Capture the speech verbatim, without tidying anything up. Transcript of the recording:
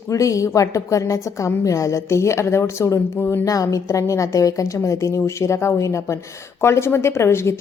लुगडी वाटप करण्याचं काम मिळालं. तेही अर्धवट सोडून पुन्हा मित्रांनी, नातेवाईकांच्या मदतीने उशिरा का होईना पण कॉलेजमध्ये प्रवेश घेतला.